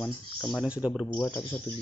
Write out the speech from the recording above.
Kemarin sudah berbuah tapi satu.